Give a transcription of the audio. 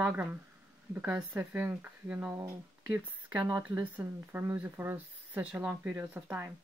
Program, because I think, you know, kids cannot listen for music for such a long periods of time.